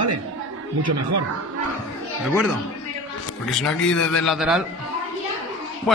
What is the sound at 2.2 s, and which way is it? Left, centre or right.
Speech, centre.